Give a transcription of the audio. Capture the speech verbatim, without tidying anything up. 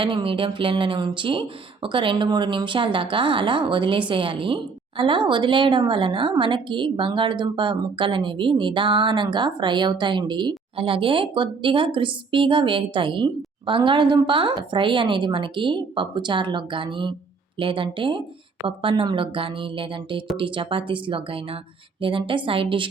Medium ఫ్లేమ్లోనే ఉంచి ఒక రెండు మూడు నిమిషాల దాకా అలా వదిలేసేయాలి. అలా వదిలేయడం వలన మనకి బంగాళదుంప ముక్కలు అనేవి నిదానంగా ఫ్రై అవుతాయండి. అలాగే కొద్దిగా క్రిస్పీగా వేగుతాయి. బంగాళదుంప ఫ్రై అనేది మనకి పప్పు చారులోకి కానీ, లేదంటే పప్పన్నంలోకి కానీ, లేదంటే చపాతీస్లోకి అయినా, లేదంటే సైడ్ డిష్.